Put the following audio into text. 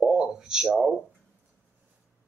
On chciał.